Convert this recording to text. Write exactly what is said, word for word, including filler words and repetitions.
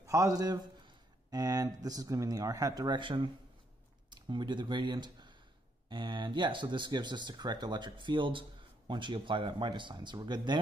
Positive, and this is gonna be in the r hat direction when we do the gradient. And yeah, so this gives us the correct electric field once you apply that minus sign. So we're good there.